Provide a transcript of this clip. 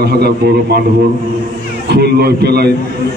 হাজাৰ বড়ো মানুহৰ খুন লৈ পেলাই।